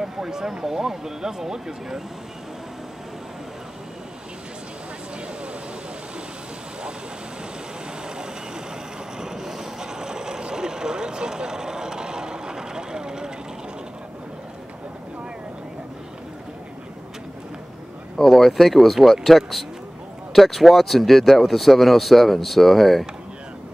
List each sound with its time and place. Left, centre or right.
0.0 s speech: centre
9.2 s vehicle: centre
18.1 s a sound: centre
18.6 s speech: centre